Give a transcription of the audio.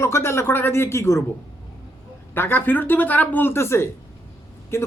লক্ষ 1.5 লক্ষ টাকা দিয়ে কি করব? টাকা ফেরত দেবে তারা বলতেছে, কিন্তু।